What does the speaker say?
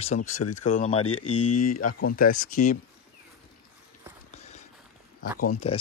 Conversando com o Celito, com a Dona Maria, e acontece que